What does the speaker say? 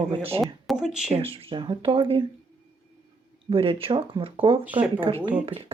Овочі теж вже готові. Бурячок, морковка і картопелька.